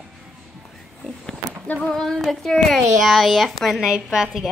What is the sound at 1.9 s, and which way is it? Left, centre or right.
A child's voice, centre.